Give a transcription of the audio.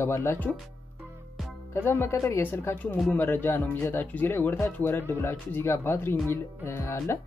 ትገባላችሁ። ከዛ መቀጠል የስልካችሁ ሙሉ መረጃ ነው የሚሰጣችሁ። እዚህ ላይ ወደታች ወረድ ብላችሁ እዚህ ጋር ባትሪ የሚል አለ።